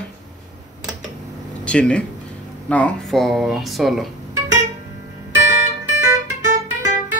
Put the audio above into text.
Chini. Now for solo.